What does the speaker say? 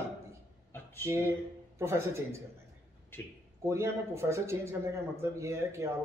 कि professor change करने का। ठीक। कोरिया में प्रोफेसर चेंज करने का मतलब ये है कि आप।